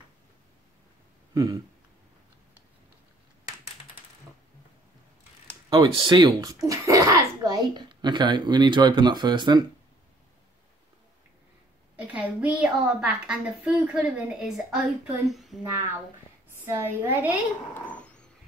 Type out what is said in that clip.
Oh, it's sealed. That's great. Okay, we need to open that first then. Okay, we are back and the food colouring is open now. So, you ready?